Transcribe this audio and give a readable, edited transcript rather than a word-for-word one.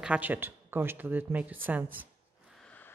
Catch it. Gosh, did it make sense?